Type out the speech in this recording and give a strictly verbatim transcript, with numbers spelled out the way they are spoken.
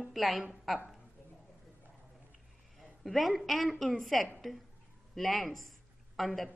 Climb up. When an insect lands on the